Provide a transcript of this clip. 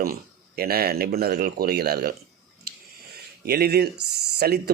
என நிபுணர்கள் கூறுகிறார்கள். எளிதில் சலித்து.